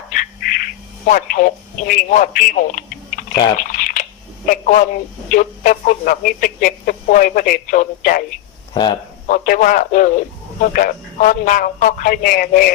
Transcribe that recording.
งวด 6 มีงวดที่ 6 ครับ แต่ก่อนหยุดแต่พุ้นน่ะ มีแต่เจ็บแต่ป่วย บ่ได้สนใจ ครับ แต่ว่ามันก็พอนั่งพอไคแน่แล้